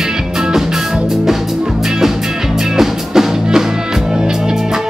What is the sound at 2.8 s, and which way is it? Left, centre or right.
Music, centre.